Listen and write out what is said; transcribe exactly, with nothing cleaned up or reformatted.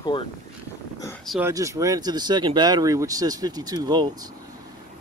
Cord. So I just ran it to the second battery, which says fifty-two volts.